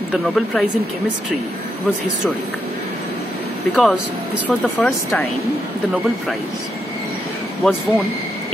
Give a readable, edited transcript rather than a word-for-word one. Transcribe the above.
The Nobel Prize in Chemistry was historic because this was the first time the Nobel Prize was won.